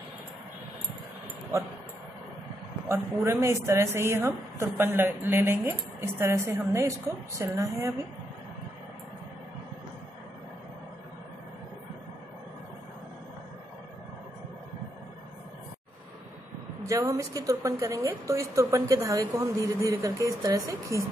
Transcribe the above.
और पूरे में इस तरह से ही हम तुरपन ले लेंगे। इस तरह से हमने इसको सिलना है। अभी जब हम इसकी तुरपन करेंगे तो इस तुरपन के धागे को हम धीरे धीरे करके इस तरह से खींचते।